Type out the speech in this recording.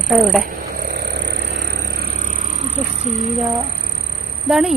ഇവിടെ. ചീര ഇതാണ്.